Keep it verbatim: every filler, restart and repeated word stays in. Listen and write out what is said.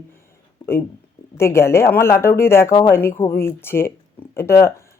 ওইতে গেলে। আমার লাটাগুড়ি দেখা হয়নি, খুবই ইচ্ছে এটা।